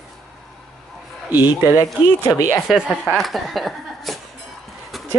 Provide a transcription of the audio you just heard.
いただき、ちょび、あさささ。